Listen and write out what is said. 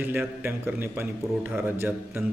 जिल्ह्यात टँकरने पाणी पुरवठा. राज्यात.